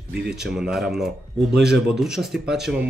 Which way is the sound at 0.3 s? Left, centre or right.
Centre.